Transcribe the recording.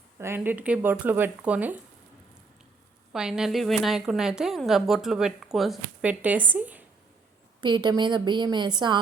రెండింటికి బొట్లు పెట్టుకొని ఫైనల్లీ వినాయకుడిని అయితే ఇంకా బొట్లు పెట్టేసి పీట మీద బియ్యం వేసి.